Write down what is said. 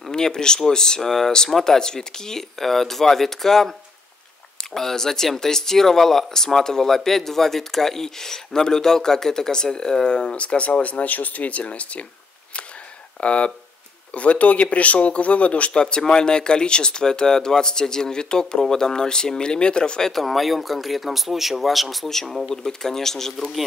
Мне пришлось смотать витки, два витка, затем тестировал, сматывал опять два витка и наблюдал, как это сказалось на чувствительности. В итоге пришел к выводу, что оптимальное количество — это 21 виток проводом 0,7 мм. Это в моем конкретном случае, в вашем случае могут быть, конечно же, другие.